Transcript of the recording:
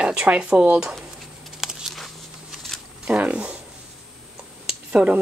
trifold photo.